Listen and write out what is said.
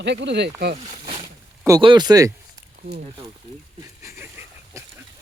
কই উঠছে?